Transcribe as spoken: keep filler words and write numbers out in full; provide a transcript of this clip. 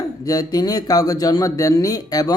যে তিনি কাউকে জন্ম দেননি এবং।